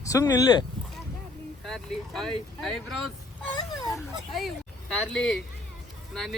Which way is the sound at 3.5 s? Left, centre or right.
Centre.